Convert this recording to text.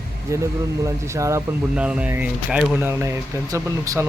जेणेकरून मुलांची शाळा पण बुडणार नाही, काय होणार नाही, त्यांचं पण नुकसान.